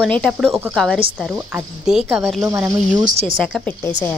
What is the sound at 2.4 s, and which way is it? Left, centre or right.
Speech, centre.